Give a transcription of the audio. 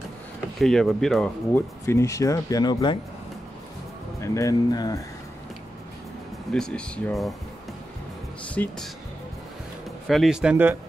Okay, you have a bit of wood finish here, piano black, and then this is your seat. Fairly standard.